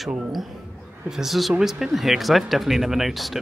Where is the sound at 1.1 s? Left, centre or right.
Centre.